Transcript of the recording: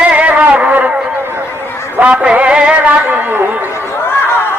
বাবুর বাপের আমি।